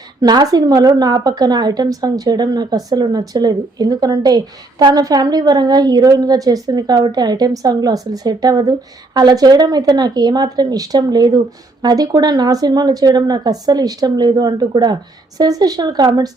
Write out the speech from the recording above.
నా సినిమాలో నా పక్కన ఐటమ్ సాంగ్ చేయడం నాకు అస్సలు నచ్చలేదు. ఎందుకనంటే తన ఫ్యామిలీ పరంగా హీరోయిన్గా చేస్తుంది కాబట్టి ఐటమ్ సాంగ్లో అసలు సెట్ అవ్వదు. అలా చేయడం అయితే నాకు ఏమాత్రం ఇష్టం లేదు. అది కూడా నా సినిమాలో చేయడం నాకు అస్సలు ఇష్టం లేదు అంటూ కూడా సెన్సేషనల్ కామెంట్స్.